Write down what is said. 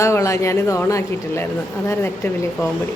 കൊള്ളാം, ഞാനിത് ഓണാക്കിയിട്ടില്ലായിരുന്നു. അതായിരുന്നു ഏറ്റവും വലിയ കോമഡി.